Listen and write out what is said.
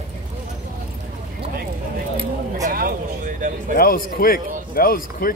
That was quick. That was quick.